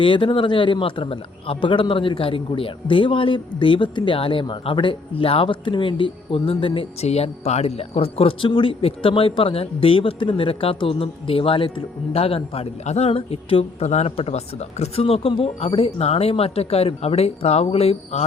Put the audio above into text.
വേദന നിറഞ്ഞ കാര്യം മാത്രമല്ല, അപകടം നിറഞ്ഞൊരു കാര്യം കൂടിയാണ്. ദേവാലയം ദൈവത്തിന്റെ ആലയമാണ്. അവിടെ ലാഭത്തിന് വേണ്ടി ഒന്നും തന്നെ ചെയ്യാൻ പാടില്ല. കുറച്ചും കൂടി വ്യക്തമായി പറഞ്ഞാൽ ദൈവത്തിന് നിരക്കാത്ത ഒന്നും ദേവാലയത്തിൽ ഉണ്ടാകാൻ പാടില്ല. അതാണ് ഏറ്റവും പ്രധാനപ്പെട്ട വസ്തുത. ക്രിസ്തു നോക്കുമ്പോൾ അവിടെ നാണയമാറ്റക്കാരും അവിടെ പ്രാവുകളെയും